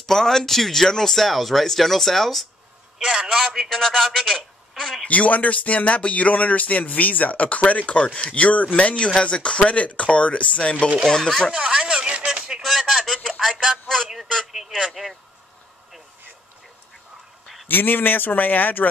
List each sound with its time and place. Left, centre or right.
0.0 s speech: centre
3.0 s a man's voice: centre
3.3 s speech: centre
3.6 s a woman's voice: centre
5.0 s speech: left
11.1 s speech: centre
11.6 s speech: right
12.6 s a sound: centre
14.0 s speech: centre
17.6 s speech: left